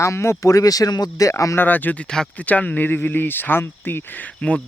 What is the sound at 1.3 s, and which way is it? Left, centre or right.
Speech, left.